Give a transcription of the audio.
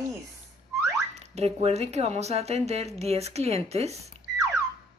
Recuerden que vamos a atender 10 clientes.